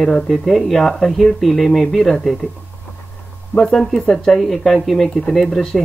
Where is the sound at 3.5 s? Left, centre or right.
Centre.